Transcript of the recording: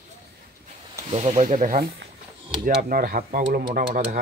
দর্শক ভাইকে দেখান, এই যে আপনার হাত পাগুলো মোটা মোটা দেখা।